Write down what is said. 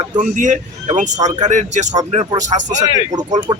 মাধ্যম দিয়ে এবং সরকারের যে স্বপ্নের পর স্বাস্থ্যসাথী প্রকল্প।